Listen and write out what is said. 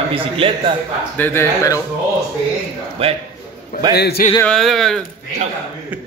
En bicicleta. Desde, pero. Bueno. Sí. Chao.